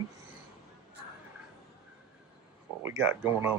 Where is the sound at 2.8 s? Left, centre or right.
Centre.